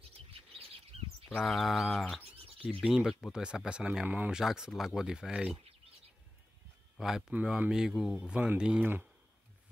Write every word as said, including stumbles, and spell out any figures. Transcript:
Pra Quibimba, que botou essa peça na minha mão, Jackson do Lagoa de Véi. Vai pro meu amigo Vandinho.